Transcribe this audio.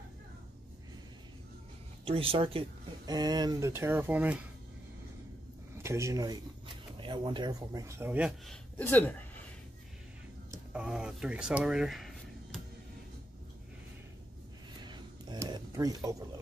3 Circuit and the Terraforming, because you know you only have one Terraforming, so yeah, it's in there. 3 Accelerator and 3 Overload.